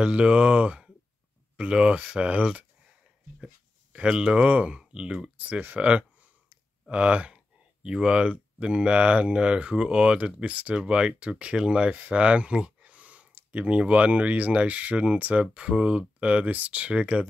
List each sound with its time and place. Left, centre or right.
0.0 s speech: right
4.1 s speech: centre
5.4 s speech: right